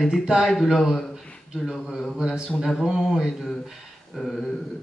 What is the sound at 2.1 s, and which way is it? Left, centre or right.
A man's voice, centre.